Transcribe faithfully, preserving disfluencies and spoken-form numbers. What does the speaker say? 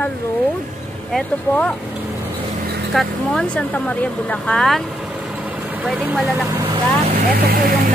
Road. Ito po, Catmon, Santa Maria, Bulacan. Pwedeng malalaking truck. Ito po yung